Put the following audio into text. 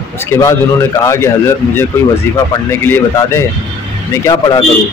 उसके बाद उन्होंने कहा कि हज़रत मुझे कोई वजीफ़ा पढ़ने के लिए बता दें, मैं क्या पढ़ा करूँ?